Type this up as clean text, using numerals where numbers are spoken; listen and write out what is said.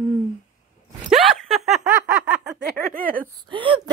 There it is.